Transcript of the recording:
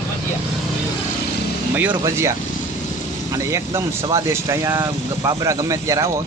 મયુર ભજીયા અને એકદમ સ્વાદિષ્ટ. અહીંયા બાબરા ગમે ત્યારે આવો.